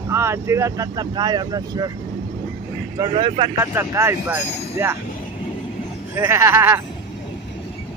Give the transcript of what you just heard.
I think I got the guy, I'm not sure. Don't know if I got the guy, but yeah.